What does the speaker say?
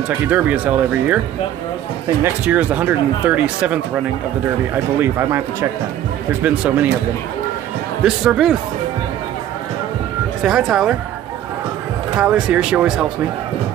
Kentucky Derby is held every year. I think next year is the 137th running of the Derby, I believe. I might have to check that. There's been so many of them. This is our booth. Say hi, Tyler. Tyler's here. She always helps me.